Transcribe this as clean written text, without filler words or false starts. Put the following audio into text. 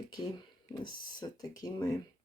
З такими.